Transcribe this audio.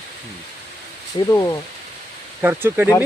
ಇದು ಖರ್ಚು ಕಡಿಮೆ.